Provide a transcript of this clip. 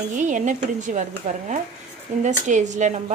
எண்ணெய் பிரிஞ்சு வருது பாருங்கள். இந்த ஸ்டேஜில் நம்ம